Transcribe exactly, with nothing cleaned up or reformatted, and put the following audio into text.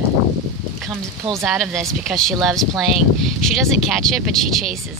Comes, pulls out of this because she loves playing. She doesn't catch it, but she chases.